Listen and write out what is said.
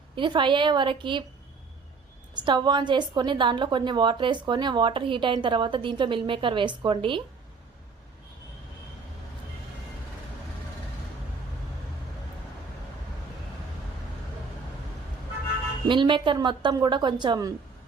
ఇది ఫ్రై అయ్యే వరకు స్టవ్ ఆన్ చేసుకొని దాంట్లో కొన్ని వాటర్ వేసుకొని, వాటర్ హీట్ అయిన తర్వాత దీంట్లో మిల్ మేకర్ వేసుకోండి. మిల్ మేకర్ మొత్తం కూడా కొంచెం